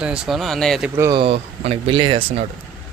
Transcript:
తీసుకొని అన్నయ్య అయితే ఇప్పుడు మనకి బిల్ వేసేస్తున్నాడు.